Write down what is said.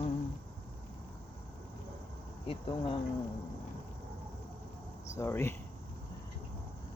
Ito ngang, sorry.